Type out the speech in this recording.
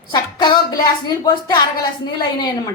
చక్కగా ఒక గ్లాస్ నీళ్ళు పోస్తే అర గ్లాస్ నీళ్ళు అయినాయి అనమాట.